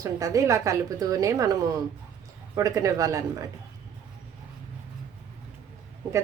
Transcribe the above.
ఉంటుంది. ఇలా కలుపుతూనే మనము ఉడకనివ్వాలన్నమాట. ఇంకా.